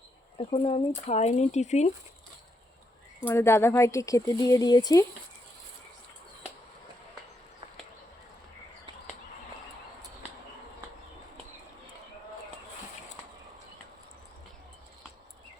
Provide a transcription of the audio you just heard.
এখনও আমি খাইনি টিফিন, আমাদের দাদা ভাইকে খেতে দিয়ে দিয়েছি।